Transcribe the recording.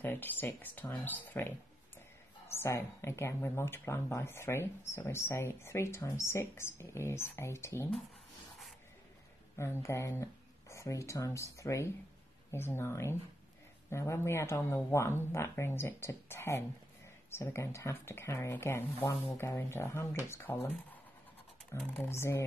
36 times 3. So again, we're multiplying by 3. So we say 3 times 6 is 18. And then 3 times 3 is 9. Now when we add on the 1, that brings it to 10. So we're going to have to carry again. 1 will go into the hundreds column and a 0.